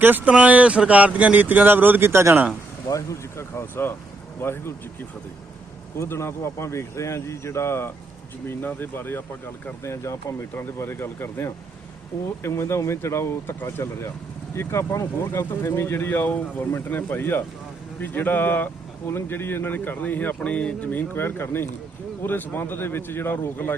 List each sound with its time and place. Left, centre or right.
0.0 s speech: right
2.9 s speech: left
6.0 s speech: left